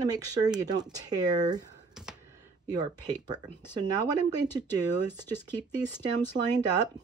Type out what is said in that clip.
Make sure you don't tear your paper. So now what I'm going to do is just keep these stems lined up.